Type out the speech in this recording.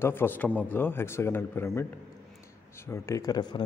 The frustum of the hexagonal pyramid. So take a reference.